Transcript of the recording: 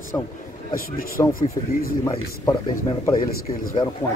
A substituição foi feliz, mas parabéns mesmo para eles, que eles vieram com a